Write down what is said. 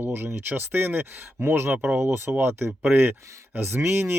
Положенні частини, можна проголосувати при зміні.